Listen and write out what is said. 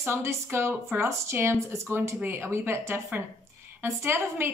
Sunday school for us Gems is going to be a wee bit different. Instead of me